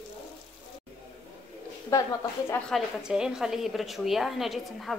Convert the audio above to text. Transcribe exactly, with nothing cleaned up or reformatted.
بعد ما طفيت على الخليط تاعي نخليه يبرد شوية. هنا جيت نحضر.